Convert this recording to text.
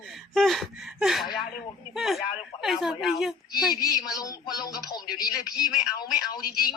ขวายาวเลยผมพี่ขวายาวเลยขวายาว ไอ้สัตว์ไอ้เหี้ย พี่มาลงกับผมเดี๋ยวนี้เลยพี่ไม่เอาไม่เอาจริงๆ